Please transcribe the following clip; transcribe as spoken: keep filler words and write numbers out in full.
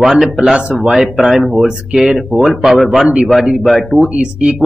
One plus y prime whole square whole power one divided by two is equal.